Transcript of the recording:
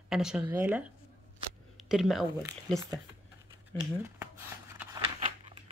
أنا شغالة ترم أول لسه.